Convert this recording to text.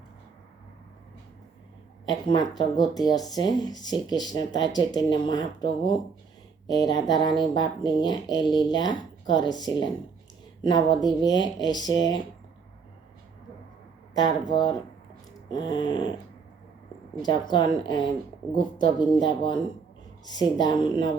একমাত্র গতি হচ্ছে শ্রীকৃষ্ণ। তাই চৈতন্য মহাপ্রভু এই রাধারানীর ভাব নিয়ে এই লীলা করেছিলেন। নবদ্বীপে এসে তারপর যখন গুপ্ত বৃন্দাবন, শ্রীধাম।